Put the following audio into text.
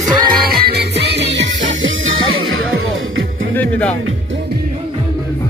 사랑하는 재미없어. 하고 문제입니다.